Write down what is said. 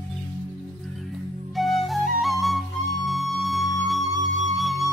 (no speech)